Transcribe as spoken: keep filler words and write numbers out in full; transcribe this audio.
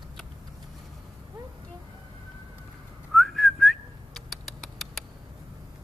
(no speech)